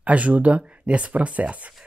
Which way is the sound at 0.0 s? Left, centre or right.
Right.